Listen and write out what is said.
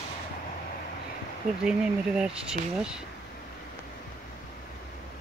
Burada yine mürüver çiçeği var.